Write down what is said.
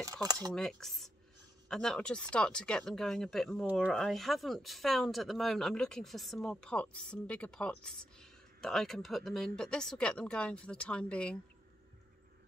Potting mix, and that will just start to get them going a bit more. I haven't found at the moment, I'm looking for some more pots, some bigger pots that I can put them in, but this will get them going for the time being.